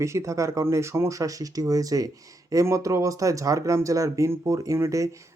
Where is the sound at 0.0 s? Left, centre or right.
Right.